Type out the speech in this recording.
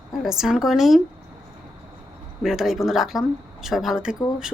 এবার স্নান করে নিই। ভিডিওটা এই পর্যন্ত রাখলাম। সবাই ভালো থেকো।